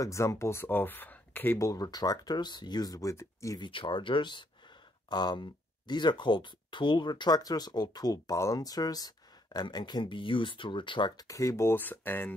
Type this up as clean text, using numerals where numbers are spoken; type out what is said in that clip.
Examples of cable retractors used with EV chargers. These are called tool retractors or tool balancers, and can be used to retract cables and